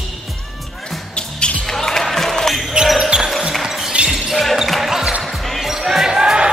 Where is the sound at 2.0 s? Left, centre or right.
Centre.